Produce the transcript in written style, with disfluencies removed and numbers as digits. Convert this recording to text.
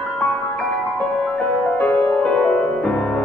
(no speech)